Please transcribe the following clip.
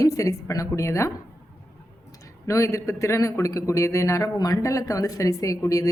சரி பண்ணக்கூடியதா, நோய் எதிர்ப்பு திறனை கொடுக்கக்கூடியது, நரம்பு மண்டலத்தை வந்து சரி செய்யக்கூடியது.